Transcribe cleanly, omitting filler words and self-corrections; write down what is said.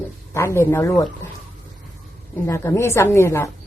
ตัดเล่นเอาโลด นี่ล่ะก็มีซ้ำนี่ล่ะ